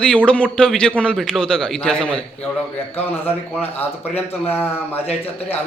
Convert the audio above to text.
एवढं मोठं विजय कोणाला भेटलं होतं का इतिहासामध्ये? नाही, एवढं 51,000 कोणा आजपर्यंत माझ्या ह्याच्यात तरी आलं.